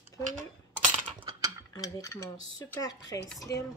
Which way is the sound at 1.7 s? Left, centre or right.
Centre.